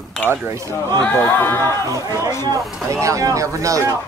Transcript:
Padres. Hang out, you never know.